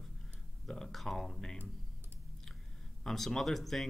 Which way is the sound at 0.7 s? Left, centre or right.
Centre.